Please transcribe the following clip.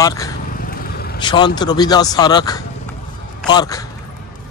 Park, Sant Ravidas Sarak park.